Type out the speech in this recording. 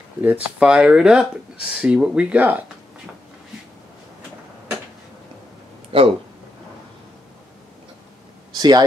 Let's fire it up, see what we got. Oh. See, I